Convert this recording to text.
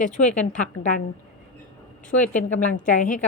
จะช่วยกันผลักดัน ช่วยเป็นกำลังใจให้กับ